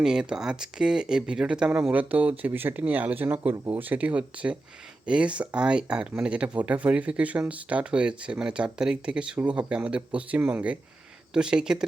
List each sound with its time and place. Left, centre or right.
0.0 s speech: centre